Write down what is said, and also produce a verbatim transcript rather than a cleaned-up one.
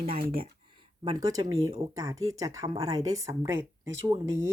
ในเนี่ย มันก็จะมีโอกาสที่จะทำอะไรได้สำเร็จในช่วงนี้